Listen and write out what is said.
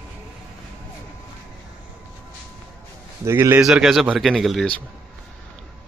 देखिए लेज़र कैसे भर के निकल रही है इसमें।